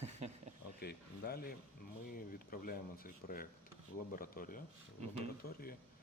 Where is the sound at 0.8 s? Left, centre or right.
Left.